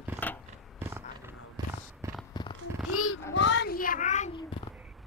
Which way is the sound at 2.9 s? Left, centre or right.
Left.